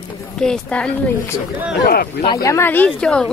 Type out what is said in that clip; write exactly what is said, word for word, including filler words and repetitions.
Que está el... Vaya me ha dicho.